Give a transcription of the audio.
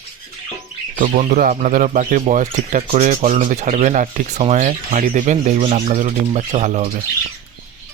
তো বন্ধুরা, আপনাদেরও পাখির বয়স ঠিকঠাক করে কলোনিতে ছাড়বেন আর ঠিক সময়ে হাঁড়ি দেবেন, দেখবেন আপনাদেরও ডিম বাচ্চা ভালো হবে।